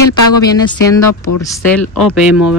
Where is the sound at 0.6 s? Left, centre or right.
Centre.